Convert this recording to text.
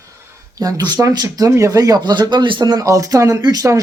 Yani duştan çıktım ya ve yapılacaklar listemden 6 taneden 3 tane.